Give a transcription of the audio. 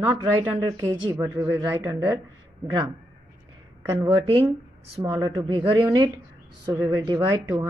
Not write under kg, but we will write under gram. Converting smaller to bigger unit, so we will divide 200.